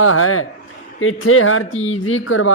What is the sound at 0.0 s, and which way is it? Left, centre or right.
A woman's voice, left.